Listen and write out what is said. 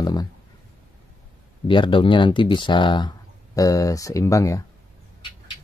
Teman-teman, biar daunnya nanti bisa seimbang ya.